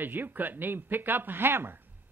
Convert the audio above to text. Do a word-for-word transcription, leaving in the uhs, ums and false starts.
You couldn't even pick up a hammer.